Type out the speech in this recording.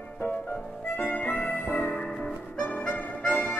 (no speech)